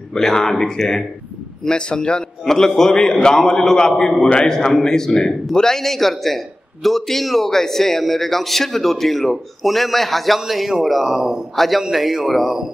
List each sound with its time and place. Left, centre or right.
0.1 s a man's voice: centre
2.4 s a man's voice: centre